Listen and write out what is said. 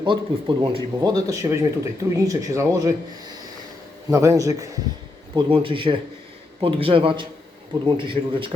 Odpływ podłączyć, bo wodę też się weźmie tutaj. Trójniczek się założy na wężyk, podłączy się podgrzewacz, podłączy się rureczka.